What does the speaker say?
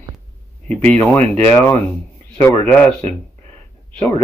He beat Oindel and Silver Dust, and Silver